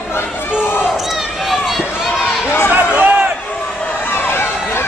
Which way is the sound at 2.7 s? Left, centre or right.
Right.